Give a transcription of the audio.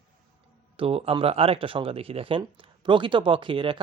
তো আমরা আর একটা সংজ্ঞা দেখি। দেখেন, প্রকৃতপক্ষে রেখা।